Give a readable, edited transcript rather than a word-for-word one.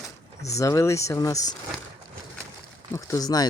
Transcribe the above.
Завелися в нас, ну, хто знає.